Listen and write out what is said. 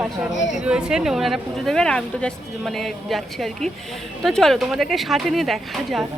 পাশে দিদি রয়েছেন, ওনারা পুজো দেবে, আর আমি তো জাস্ট মানে যাচ্ছি আর কি। তো চলো তোমাদেরকে সাথে নিয়ে দেখা যাক।